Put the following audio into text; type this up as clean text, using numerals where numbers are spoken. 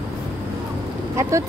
Ato.